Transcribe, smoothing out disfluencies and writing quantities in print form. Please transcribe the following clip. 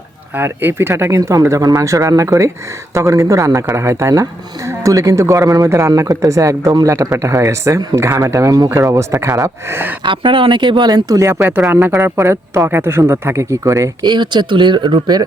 আর এই পিঠাটা কিন্তু আমরা যখন মাংস রান্না করি তখন কিন্তু রান্না করা হয়, তাই না? তুলে কিন্তু গরমের মধ্যে রান্না করতেছে একদম লেটাপেটা হয়ে গেছে, ঘামে টামে মুখের অবস্থা খারাপ। আপনারা অনেকেই বলেন তুলি আপু এত রান্না করার পরে ত্বক এত সুন্দর থাকে কি করে? এই হচ্ছে তুলির রূপের।